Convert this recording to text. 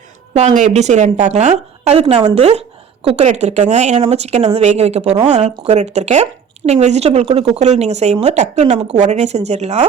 வாங்க எப்படி செய்யலான்னு பார்க்கலாம். அதுக்கு நான் வந்து குக்கர் எடுத்திருக்கேங்க. ஏன்னா நம்ம சிக்கனை வந்து வேக வைக்க போகிறோம், அதனால் குக்கர் எடுத்திருக்கேன். நீங்கள் வெஜிடபிள் கூட குக்கரில் நீங்கள் செய்யும் போது டக்குன்னு நமக்கு உடனே செஞ்சிடலாம்.